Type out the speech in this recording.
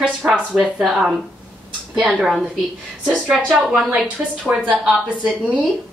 Crisscross with the band around the feet. So stretch out one leg, twist towards that opposite knee.